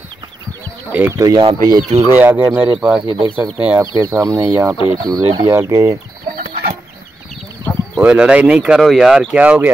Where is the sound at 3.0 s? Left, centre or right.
Right.